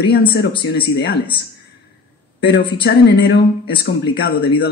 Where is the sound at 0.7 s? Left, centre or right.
Left.